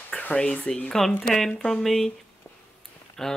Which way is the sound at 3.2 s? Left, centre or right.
Centre.